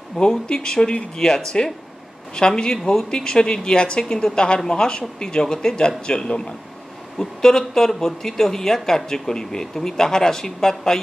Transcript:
ভৌতিক শরীর গিয়াছে, স্বামীজির ভৌতিক শরীর গিয়াছে, কিন্তু তাহার মহাশক্তি জগতে জাজ্জল্যমান, উত্তরোত্তর বর্ধিত হইয়া কার্য করিবে। তুমি তাহার আশীর্বাদ পাইয়া।